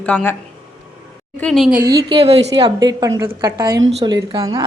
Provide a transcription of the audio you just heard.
இருக்காங்க. இதுக்கு நீங்கள் eKYC update பண்ணுறது கட்டாயம்னு சொல்லியிருக்காங்க.